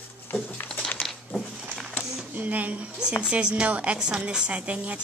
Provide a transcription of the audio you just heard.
And then since there's no X on this side, then you have to